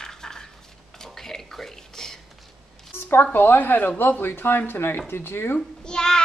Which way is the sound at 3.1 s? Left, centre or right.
Left.